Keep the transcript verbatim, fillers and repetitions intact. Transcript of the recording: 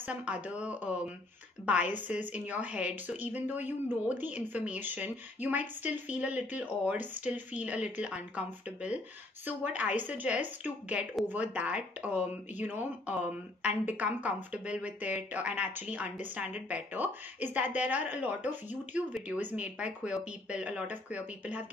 Some other um, biases in your head. So even though you know the information, you might still feel a little odd, still feel a little uncomfortable. So what I suggest to get over that, um, you know, um, and become comfortable with it uh, and actually understand it better is that there are a lot of YouTube videos made by queer people. A lot of queer people have